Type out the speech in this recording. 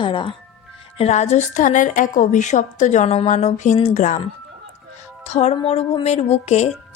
রাজস্থানের এক অভিশপ্ত জনমানবহীন গ্রাম। থর মরুভূমির বুকে।